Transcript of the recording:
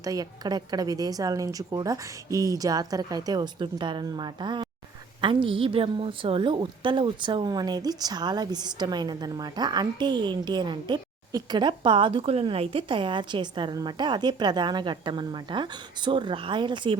ఎక్కడెక్కడ విదేశాల నుంచి కూడా ఈ జాతరకు అయితే వస్తుంటారనమాట. అండ్ ఈ బ్రహ్మోత్సవంలో ఉత్తల ఉత్సవం అనేది చాలా విశిష్టమైనదనమాట. అంటే ఏంటి అని అంటే ఇక్కడ పాదుకలను అయితే తయారు చేస్తారనమాట. అదే ప్రధాన ఘట్టం అనమాట. సో రాయలసీమ.